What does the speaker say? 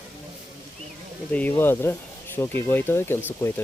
ಮತ್ತು ಇವಾದರೆ ಶೋಕಿಗೂ ಹೋಯ್ತವೆ, ಕೆಲಸಕ್ಕೂ ಹೋಯ್ತವೆ.